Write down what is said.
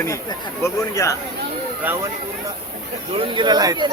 बघून घ्या, रावण पूर्ण जळून गेलेला आहे.